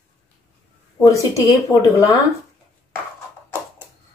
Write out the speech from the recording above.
ஒரு சிட்டிகை போட்டுக்கலாம்.